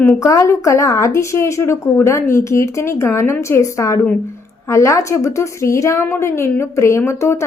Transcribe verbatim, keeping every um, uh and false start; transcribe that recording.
ముఖాలు కల ఆదిశేషుడు కూడా నీ కీర్తిని గానం చేస్తాడు. అలా చెబుతూ శ్రీరాముడు నిన్ను ప్రేమతో.